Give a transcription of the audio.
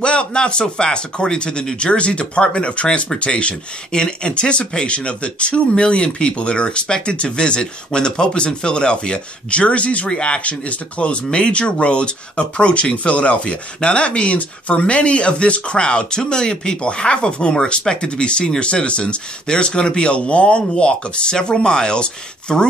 Well, not so fast, according to the New Jersey Department of Transportation. In anticipation of the 2 million people that are expected to visit when the Pope is in Philadelphia, Jersey's reaction is to close major roads approaching Philadelphia. Now, that means for many of this crowd, 2 million people, half of whom are expected to be senior citizens, there's going to be a long walk of several miles through